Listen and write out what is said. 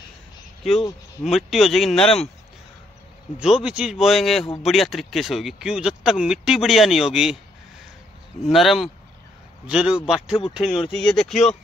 क्यों? मिट्टी हो जाएगी नरम, जो भी चीज़ बोएंगे वो बढ़िया तरीके से होगी। क्यों? जब तक मिट्टी बढ़िया नहीं होगी, नरम, जरूर बाठे बुट्ठे नहीं होनी चाहिए। ये देखियो।